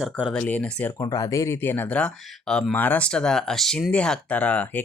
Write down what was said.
ಸರ್ಕಾರದಲ್ಲಿ ಏನು ಸೇರಿಕೊಂಡ್ರು, ಅದೇ ರೀತಿ ಏನಾದ್ರ ಮಹಾರಾಷ್ಟ್ರದ ಶಿಂದೆ ಹಾಕ್ತಾರ?